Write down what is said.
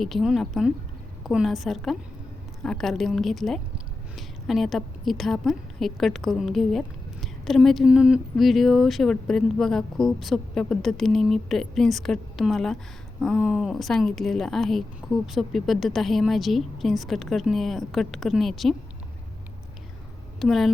घेऊन आपण कोनासारखा आकार देऊन घेतला आहे आणि आता इथं आपण हे कट करून घेऊयात. तर मैत्रिणींनो, व्हिडिओ शेवटपर्यंत बघा. खूप सोप्या पद्धतीने मी प्रिन्स कट तुम्हाला सांगितलेलं आहे. खूप सोपी पद्धत आहे माझी प्रिन्स कट करण्याची. तुम्हाला.